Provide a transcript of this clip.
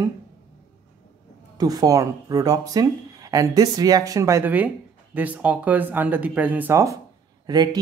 To form rhodopsin. And this reaction, by the way, this occurs under the presence of